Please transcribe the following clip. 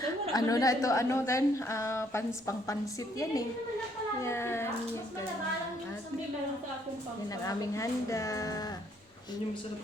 Ano na ito, ano din, pangpansit yan eh. Yan, yan. At yan ang aming handa. Yan yung masarap.